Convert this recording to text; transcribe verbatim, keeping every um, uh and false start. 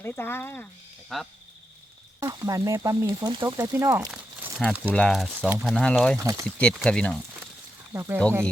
เลยจ้า ครับ อ้าวบ้านแม่ปามีฝนตกแต่พี่น้อง ห้าตุลาสองพันห้าร้อยหกสิบเจ็ด ครับพี่น้อง ดอกแรก ตกอีก